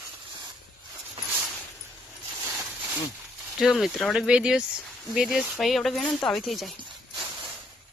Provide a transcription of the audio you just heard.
જો મિત્રો, આપણે 2 દિવસ પછી આપણે વીણો ને તો આવી થઈ જાય.